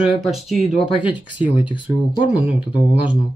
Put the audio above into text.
Уже почти 2 пакетика съел этих своего корма, ну вот этого влажного.